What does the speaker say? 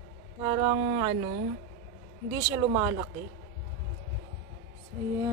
Parang ano, hindi siya lumalaki. So, ayan.